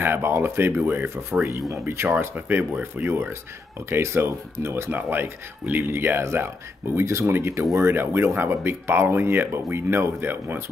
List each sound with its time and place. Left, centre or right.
0.0 s speech: right
1.4 s speech: right
2.1 s speech: right
2.8 s speech: right